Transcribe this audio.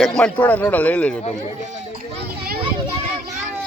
એકમાં થોડા થોડા લઈ લેજો તમે.